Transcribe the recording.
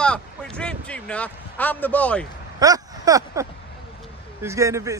We're dream team now. I'm the boy. He's getting a bit